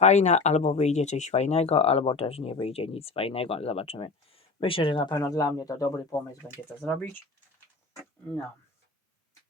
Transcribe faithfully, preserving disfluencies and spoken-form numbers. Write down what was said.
Fajna, albo wyjdzie coś fajnego, albo też nie wyjdzie nic fajnego. Zobaczymy. Myślę, że na pewno dla mnie to dobry pomysł będzie to zrobić. No.